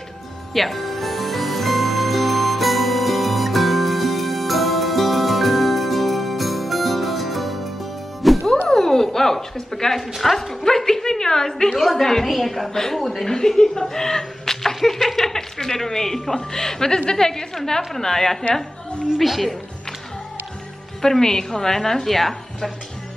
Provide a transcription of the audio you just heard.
Jā. Wow, kas pa gaisu. Asmu, vai tiviņās, Jodā neiekāp ar ūdeni. Kur ir mīkla? Bet es dzirdēju, ka jūs man te aprunājāt, ja? Bišķi. Par mīklu, vai ne? Jā. Par.